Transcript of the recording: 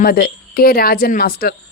K Rajan master.